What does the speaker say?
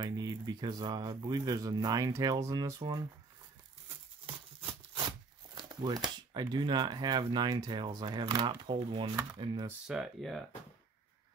I need because I believe there's a Ninetales in this one, which I do not have Ninetales. I have not pulled one in this set yet.